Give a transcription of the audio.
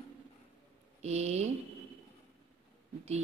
A D.